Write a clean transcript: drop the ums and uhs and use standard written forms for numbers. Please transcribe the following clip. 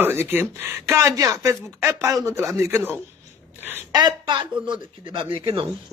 Bamileke. Quand elle vient à Facebook, elle parle au nom de Bamileke, non. Elle parle au nom de qui? De Bamileke, non.